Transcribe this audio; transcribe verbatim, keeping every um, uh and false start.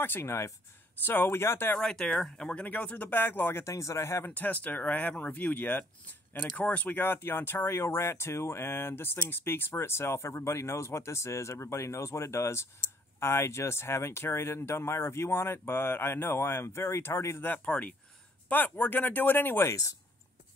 Boxing knife. So we got that right there, and we're gonna go through the backlog of things that I haven't tested or I haven't reviewed yet. And of course we got the Ontario Rat two, and this thing speaks for itself. Everybody knows what this is. Everybody knows what it does. I just haven't carried it and done my review on it, but I know I am very tardy to that party. But we're gonna do it anyways.